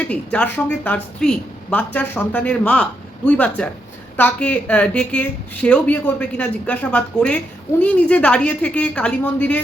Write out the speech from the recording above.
যার সঙ্গে তার স্ত্রী, বাচ্চার সন্তানের মা, দুই বাচ্চার, তাকে ডেকে সেও বিয়ে করবে কিনা জিজ্ঞাসাবাদ করে উনি নিজে দাঁড়িয়ে থেকে কালী মন্দিরে।